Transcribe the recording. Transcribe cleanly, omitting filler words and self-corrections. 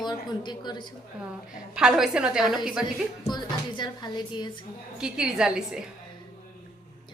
মোৰ ভণ্টিক কৰিছোঁ। ভাল হৈছে ন তেওঁলোক কিবা কিবি? ৰিজাল্ট ভালে দি আছে। কি কি ৰিজাল্ট দিছে?